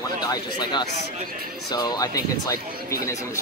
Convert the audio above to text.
Want to die just like us. So I think it's like veganism.